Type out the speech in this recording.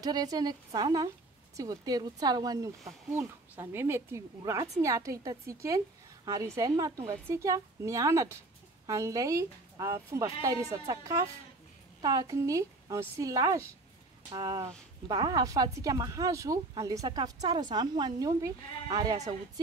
Ahitra rehetra eny an-kijana tsy voatery ho tsara ho an'ny omby daholo, izany hoe mety ho ratsy ny ahitra hitantsika eny, ary izay no mahatonga antsika mianatra an'ilay fomba fitahirizan-tsakafo tahaky ny ensilage mba ahafahantsika mahazo an'ilay sakafo tsara izany ho an'ny omby ary azahoantsika.